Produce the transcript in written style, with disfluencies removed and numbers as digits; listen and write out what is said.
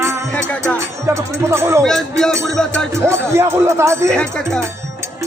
হ্যাঁ কাকা। এটা তো কোন কথা কইলো? বিয়া করিবা চাইছো। ও, বিয়া করিবা চাইছি? হ্যাঁ কাকা।